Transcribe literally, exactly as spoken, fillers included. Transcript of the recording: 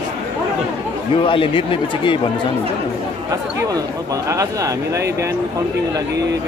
यो अहिले निर्णयपछि के भन्नु चाहनुहुन्छ? खास के भन्नु, आज हामीलाई बिहान काउन्टिङको लागि।